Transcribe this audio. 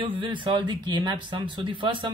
We will solve the KMAP sum. So the first sum